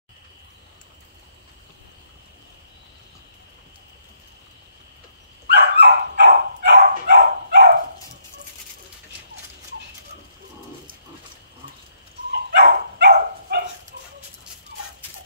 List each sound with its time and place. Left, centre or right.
5.5 s dog: right
12.5 s dog: right